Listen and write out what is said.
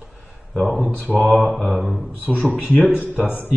Ja, und zwar so schockiert, dass